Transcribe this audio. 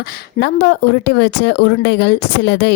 நம்ம உருட்டி வச்ச உருண்டைகள் சிலதை.